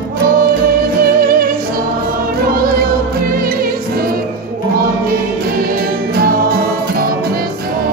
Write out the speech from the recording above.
Holy is the royal priesthood, walking in the marvelous.